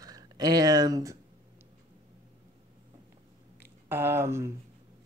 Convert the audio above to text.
And